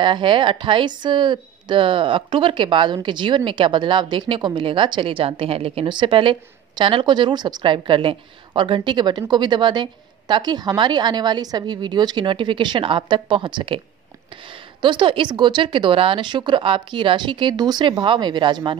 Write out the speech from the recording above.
है। 28 अक्टूबर के बाद उनके जीवन में क्या बदलाव देखने को मिलेगा, चलिए जानते हैं। लेकिन उससे पहले चैनल को जरूर सब्सक्राइब कर लें और घंटी के बटन को भी दबा दें ताकि हमारी आने वाली सभी वीडियोज की नोटिफिकेशन आप तक पहुंच सके। दोस्तों, इस गोचर के दौरान शुक्र आपकी राशि के दूसरे भाव में विराजमान।